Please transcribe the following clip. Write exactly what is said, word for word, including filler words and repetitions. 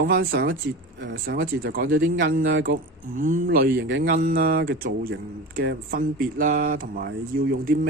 講翻上一節，誒、上一節就講咗啲罌啦，嗰五類型嘅罌啦嘅造型嘅分別啦，同埋要用啲咩。